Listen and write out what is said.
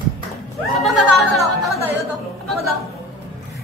한 번 더, 한 번 더, 한 번 더, 이것도 한 번 더.